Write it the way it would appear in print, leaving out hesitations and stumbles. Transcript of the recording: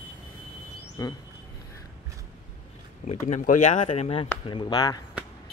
Ừ. 19 năm có giá hết anh em ha, là 13.